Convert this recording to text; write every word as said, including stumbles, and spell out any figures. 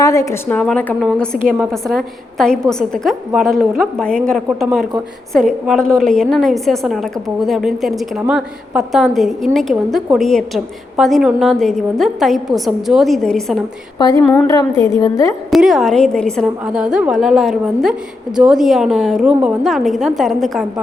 ராதே கிருஷ்ணா, வணக்கம். நான் உங்கள் சுகியம்மா பேசுகிறேன். தைப்பூசத்துக்கு வடலூரில் பயங்கர கூட்டமாக இருக்கும். சரி, வடலூரில் என்னென்ன விசேஷம் நடக்க போகுது அப்படின்னு தெரிஞ்சுக்கலாமா? பத்தாம் தேதி இன்றைக்கி வந்து கொடியேற்றம், பதினொன்றாம் தேதி வந்து தைப்பூசம் ஜோதி தரிசனம், பதிமூன்றாம் தேதி வந்து திரு அறை தரிசனம். அதாவது வள்ளலார் வந்து ஜோதியான ரூமை வந்து அன்றைக்கி தான் திறந்து காமிப்பாங்க.